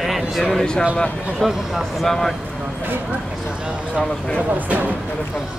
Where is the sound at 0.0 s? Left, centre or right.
Centre.